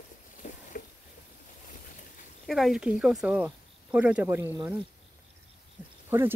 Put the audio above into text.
깨가 이렇게 익어서 벌어져 버리면은.